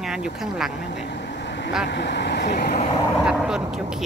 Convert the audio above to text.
งานอยู่ข้างหลังนั่นแหละ บ้านที่ตัดต้นเขียว